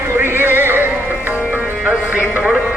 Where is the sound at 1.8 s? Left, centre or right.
Right.